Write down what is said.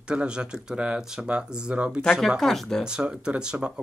Tyle rzeczy, które trzeba zrobić, Tak jak każde. Które trzeba.